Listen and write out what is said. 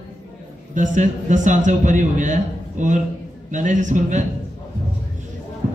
10 साल से ऊपर ही हो गया है और मैंने इस स्कूल में।